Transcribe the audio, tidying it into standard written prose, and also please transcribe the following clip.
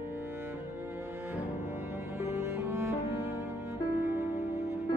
(no speech)